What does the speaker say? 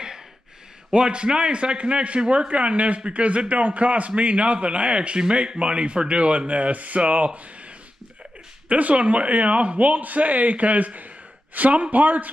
What's nice, I can actually work on this because it don't cost me nothing. I actually make money for doing this. So this one, you know, won't say because some parts